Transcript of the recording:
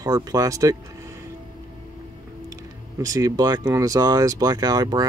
Hard plastic. You can see black on his eyes, black eyebrow.